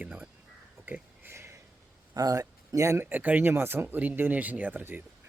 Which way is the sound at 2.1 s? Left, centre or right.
Right.